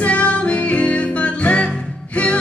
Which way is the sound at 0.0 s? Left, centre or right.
Left.